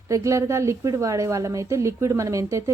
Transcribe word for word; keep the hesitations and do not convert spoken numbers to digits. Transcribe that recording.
రెగ్యులర్గా లిక్విడ్ వాడే వాళ్ళమైతే లిక్విడ్ మనం ఎంతైతే